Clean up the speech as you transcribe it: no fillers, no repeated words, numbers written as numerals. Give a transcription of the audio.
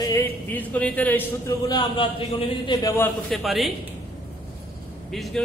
এই বীজগণিতের এই সূত্রগুলো আমরা ত্রিকোণমিতিতে ব্যবহার করতে পারি।